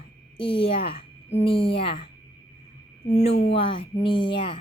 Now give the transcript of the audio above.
เอีย เนีย นัวเนีย